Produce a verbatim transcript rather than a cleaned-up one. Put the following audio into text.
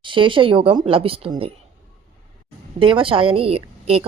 శేషయోగం లభిస్తుంది. దేవశయని ఏకా.